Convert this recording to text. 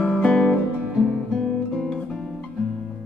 (no speech)